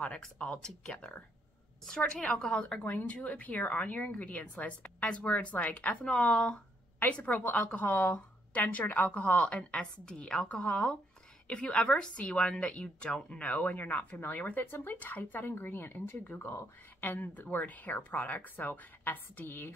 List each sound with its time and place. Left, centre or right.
0.2 s speech: centre
0.9 s a woman's voice: left
1.9 s speech: centre
2.8 s a woman's voice: left
6.0 s a woman's voice: centre; by 19.7 s left